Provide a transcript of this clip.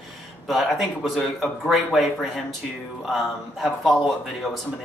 But I think it was a great way for him to have a follow-up video with some of the